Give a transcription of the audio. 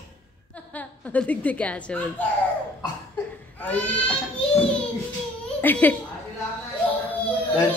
ওদিক থেকে আসে বলছে।